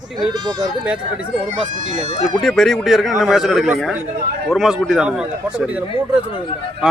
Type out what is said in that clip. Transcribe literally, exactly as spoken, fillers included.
குட்டி நீட்டு போக்கா இருக்கு. மேய்ச்சல் கண்டிஷன் ஒரு மாசம் குட்டி. இந்த குட்டியை பெரிய குட்டியாக இருக்கு, இன்னும் மேய்ச்சல் எடுக்கலைங்க. ஒரு மாதம் குட்டி தானுங்க. ஆமாங்க, பொட்டை குட்டி தானே. மூணு ரூபா சொல்லுதுங்க.